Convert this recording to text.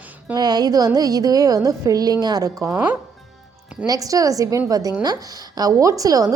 இதுவே வந்து ஃபில்லிங்காக இருக்கும். நெக்ஸ்ட்டு ரெசிபின்னு பார்த்திங்கன்னா ஓட்ஸில் வந்து.